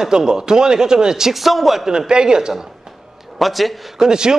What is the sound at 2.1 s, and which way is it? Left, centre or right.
Speech, right.